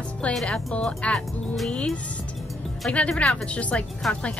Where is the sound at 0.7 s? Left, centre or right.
Left.